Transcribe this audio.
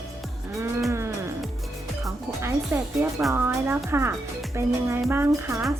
ของครูไอซ์เสร็จเรียบร้อยแล้วค่ะ เป็นยังไงบ้างคะ?